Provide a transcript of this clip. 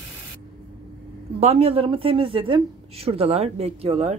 Bamyalarımı temizledim. Şuradalar, bekliyorlar.